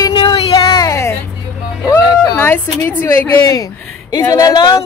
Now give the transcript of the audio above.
New Year. Ooh, nice to meet you again. It's been a long